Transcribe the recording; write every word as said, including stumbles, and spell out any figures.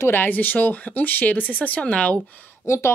Deixou um cheiro sensacional, um toque.